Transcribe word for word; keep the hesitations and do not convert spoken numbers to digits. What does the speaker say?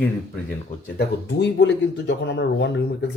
Represent করছে। দেখো, দুই বলে কিন্তু যখন আমরা রোমান নিউমেরিক্যাল।